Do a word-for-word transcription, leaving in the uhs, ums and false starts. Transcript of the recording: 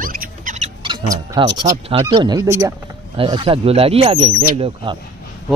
हाँ खाओ खाओ, छाटो नहीं भैया। अच्छा दुलारी आ गई, ले लो खाओ।